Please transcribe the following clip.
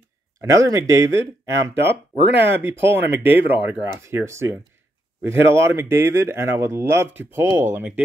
Another McDavid, amped up. We're going to be pulling a McDavid autograph here soon. We've hit a lot of McDavid, and I would love to pull a McDavid.